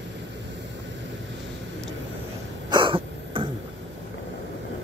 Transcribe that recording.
(no speech)